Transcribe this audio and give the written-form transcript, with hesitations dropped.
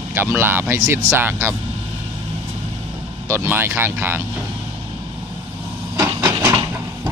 กำลาบให้สิ้นซากครับ ต้นไม้ข้างทาง